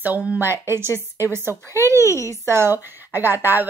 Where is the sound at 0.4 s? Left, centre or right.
Right.